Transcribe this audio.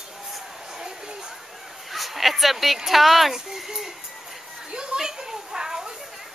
That's a big tongue. You like the moo cows.